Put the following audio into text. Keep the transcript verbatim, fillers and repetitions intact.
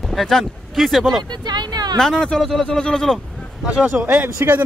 হ্যাঁ যান, কি হইছে বলো? না না না, চলো চলো চলো চলো চলো, আসো আসো, এই শিখাই দেন।